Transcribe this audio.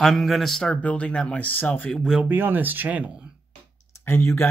I'm going to start building that myself. It will be on this channel. And you guys